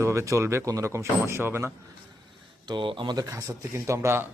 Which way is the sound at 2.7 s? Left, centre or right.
Right.